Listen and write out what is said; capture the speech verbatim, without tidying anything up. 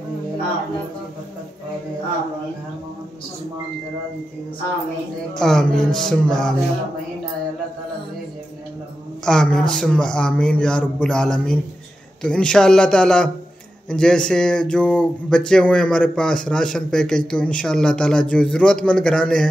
आमीन। बरकत पावे। आमीन। हर मोमिन मुसलमान ते राजी थी। आमीन। आमीन सुम्मा आमीन। महीना है, अल्लाह ताला दे देने अल्लाह। आमीन सुम्मा आमीन या रब्बुल आलमीन। तो इंशाअल्लाह ताला जैसे जो बचे हुए हैं हमारे पास राशन पैकेज, तो इंशाअल्लाह ताला जो ज़रूरतमंद घराने हैं।